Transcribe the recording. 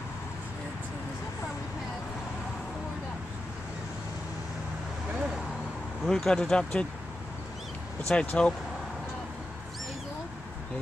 So far we've had 4 adoptions. Good. Who got adopted? Besides Hope? Hazel.